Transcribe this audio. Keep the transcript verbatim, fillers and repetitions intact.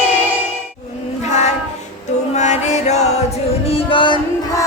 সন্ধ্যায় তোমার রজনীগন্ধা।